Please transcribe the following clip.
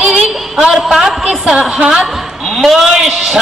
शारीरिक और पाप के हाथ। ᱢᱟᱹᱭ।